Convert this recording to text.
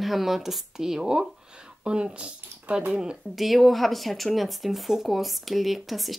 Dann haben wir das Deo. Und bei dem Deo habe ich halt schon jetzt den Fokus gelegt, dass ich